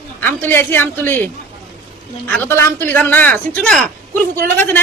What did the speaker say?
আমতলি আইছি, আমতলি, আগরতলা আমতলি জানো না? চিনছো না? কুরু ফুকুর লাগাছে না।